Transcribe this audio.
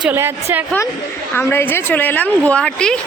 চলে যাচ্ছে এখন, আমরা এই যে চলে এলাম গুয়াহাটি।